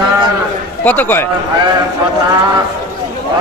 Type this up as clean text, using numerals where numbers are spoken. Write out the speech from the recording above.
কত কয়?